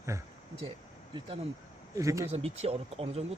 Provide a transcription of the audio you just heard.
예. 이제 일단은 이렇게 보면서 밑이 어느 정도.